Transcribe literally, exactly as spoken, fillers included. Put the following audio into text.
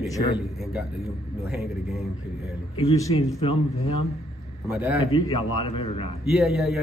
Sure. Early and got the you know, hang of the game pretty early. Have you seen film of him? My dad? Have you, yeah, a lot of it or not? Yeah, yeah, yeah.